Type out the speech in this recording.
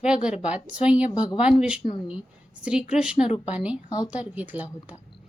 गर्भात स्वयं भगवान विष्णूंनी श्रीकृष्ण रूपाने अवतार घेतला होता.